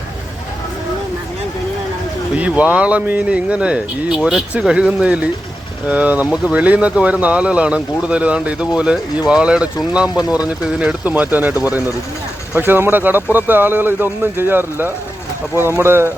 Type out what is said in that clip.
ഈ വാളമീൻ ഇങ്ങനെ ഈ ഉരച്ച് കഴുകുന്നതിൽ നമുക്ക് വെളിയിൽ നിന്നൊക്കെ വരുന്ന ആളുകളാണ് കൂടുതൽ ഏതാണ്ട് ഇതുപോലെ ഈ വാളയുടെ ചുണ്ണാമ്പെന്ന് പറഞ്ഞിട്ട് ഇതിനെ എടുത്തു മാറ്റാനായിട്ട് പറയുന്നത്. പക്ഷെ നമ്മുടെ കടപ്പുറത്തെ ആളുകൾ ഇതൊന്നും ചെയ്യാറില്ല. അപ്പോൾ നമ്മുടെ